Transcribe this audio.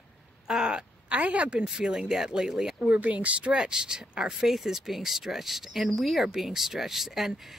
I have been feeling that lately. We're being stretched. Our faith is being stretched, and we are being stretched. And